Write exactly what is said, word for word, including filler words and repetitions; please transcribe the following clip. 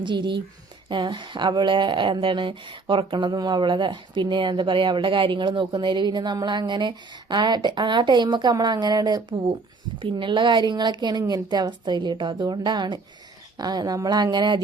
ചിരി, അവളെ എന്താണ് ഉറക്കണതും അവളെ പിന്നെ എന്താ പറയുക, അവളുടെ കാര്യങ്ങൾ നോക്കുന്നതിൽ പിന്നെ നമ്മളങ്ങനെ ആ ആ ടൈമൊക്കെ നമ്മളങ്ങനെ പോവും. പിന്നെയുള്ള കാര്യങ്ങളൊക്കെയാണ് ഇങ്ങനത്തെ അവസ്ഥയിൽ കേട്ടോ. അതുകൊണ്ടാണ് നമ്മളങ്ങനെ.